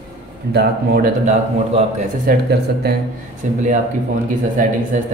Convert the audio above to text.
Dark mode है तो dark mode को आप कैसे सेट कर सकते हैं। सिंपली आपकी फ़ोन की सेटिंग्स है।